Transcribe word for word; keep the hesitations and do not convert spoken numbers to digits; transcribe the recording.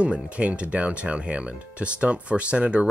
Newman came to downtown Hammond to stump for Senator.